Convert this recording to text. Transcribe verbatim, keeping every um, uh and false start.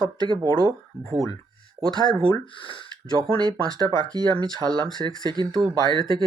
সবথেকে বড় ভুল। কোথায় ভুল? যখন এই পাঁচটা পাখি আমি ছাড়লাম, সে সে কিন্তু বাইরে থেকে।